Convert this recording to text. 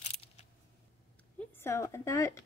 So that